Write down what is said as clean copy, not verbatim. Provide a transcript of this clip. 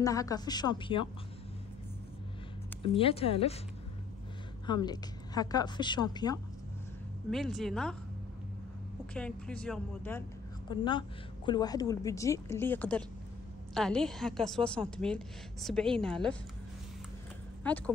عندنا هكا في ال Champion 100,000، هامليك هكا في ال Champion 1000 دينار. وكاين plusieurs modèles، قلنا كل واحد وال budget اللي يقدر عليه. هكا 60 mille، 70,000 عندكم.